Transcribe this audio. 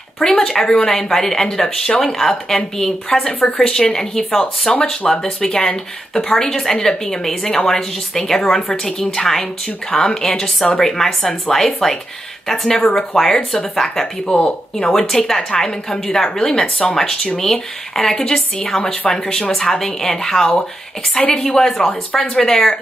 Pretty much everyone I invited ended up showing up and being present for Christian, and he felt so much love this weekend. The party just ended up being amazing. I wanted to just thank everyone for taking time to come and just celebrate my son's life. Like, that's never required, so the fact that people, you know, would take that time and come do that really meant so much to me. And I could just see how much fun Christian was having and how excited he was that all his friends were there.